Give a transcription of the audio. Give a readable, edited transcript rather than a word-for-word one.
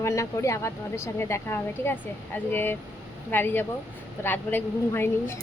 রান্না করি, আবার তোমাদের সঙ্গে দেখা হবে, ঠিক আছে? আজকে বাড়ি যাব, তো রাত ভরে ঘুম হয়নি।